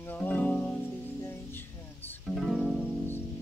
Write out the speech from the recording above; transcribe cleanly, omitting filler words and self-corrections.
All these ancient skills.